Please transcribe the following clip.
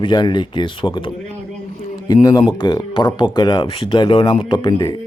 ചാനലിലേക്ക് സ്വാഗതം. ഇന്ന് നമുക്ക് പറപ്പൂക്കര വിശുദ്ധ ലോനാമുത്തപ്പന്റെ